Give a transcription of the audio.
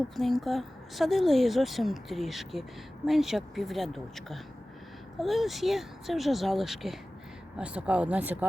Крупненька. Садила її зовсім трішки, менше як піврядочка. Але ось є, це вже залишки. Ось така одна цікава.